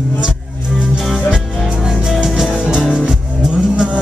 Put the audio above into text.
One.